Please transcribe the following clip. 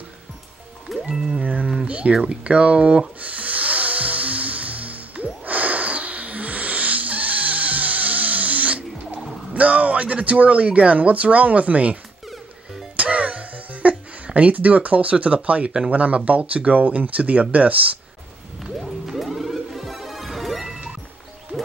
And here we go. No, I did it too early again. What's wrong with me? I need to do it closer to the pipe, and when I'm about to go into the abyss.